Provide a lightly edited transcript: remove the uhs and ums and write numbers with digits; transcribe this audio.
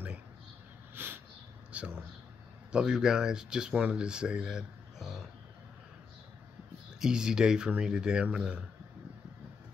So, love you guys. Just wanted to say that. Easy day for me today. I'm going to